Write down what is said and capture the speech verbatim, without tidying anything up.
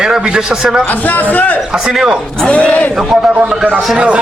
এরা বিদেশ আছে না? আসেনিও তো কথা কন না কেন? আসেনিও?